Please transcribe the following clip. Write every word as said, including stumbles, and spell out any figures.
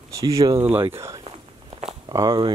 It's usually like orange.